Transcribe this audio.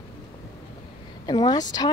And last time